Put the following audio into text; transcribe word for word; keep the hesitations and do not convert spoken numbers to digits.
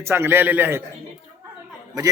चांगले आलेले आहेत. म्हणजे.